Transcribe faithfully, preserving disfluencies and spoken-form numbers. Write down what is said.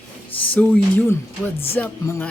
So yun, what's up mga